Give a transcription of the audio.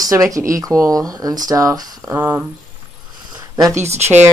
To make it equal and stuff. That these chair.